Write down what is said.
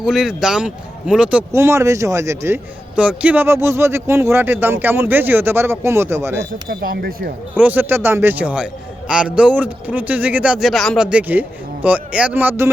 গুলির দাম মূলত কম আর বেশি হয় যেটি, তো কিভাবে বুঝবো যে কোন ঘোড়াটির দাম কেমন বেশি হতে পারে বা কম হতে পারে? দাম বেশি হয়। ক্রোসেরটার দাম বেশি হয়। আর দৌড় প্রতিযোগিতা যেটা আমরা দেখি, তো এর মাধ্যমে।